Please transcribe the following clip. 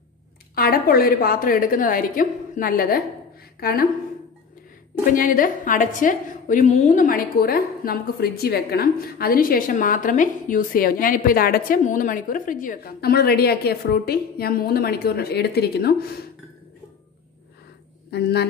അടപ്പുള്ളൊരു പാത്രം എടുക്കുന്നതായിരിക്കും നല്ലത്. കാരണം ഇപ്പം ഞാനിത് അടച്ച് ഒരു 3 മണിക്കൂർ നമുക്ക് ഫ്രിഡ്ജിൽ വെക്കണം. അതിനുശേഷം മാത്രമേ യൂസ് ചെയ്യാവൂ. ഞാനിപ്പോൾ ഇത് അടച്ച് 3 മണിക്കൂർ ഫ്രിഡ്ജിൽ വെക്കാം. നമ്മൾ റെഡിയാക്കിയ ഫ്രൂട്ടി ഞാൻ 3 മണിക്കൂർ എടുത്തിരിക്കുന്നു.